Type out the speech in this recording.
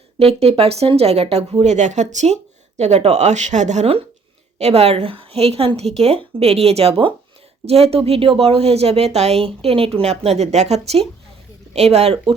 দেখতেই পারছেন জায়গাটা ঘুরে দেখাচ্ছি, জায়গাটা অসাধারণ। এবার এইখান থেকে বেরিয়ে যাব, যেহেতু ভিডিও বড় হয়ে যাবে তাই টেনে টুনে আপনাদের দেখাচ্ছি। এবার।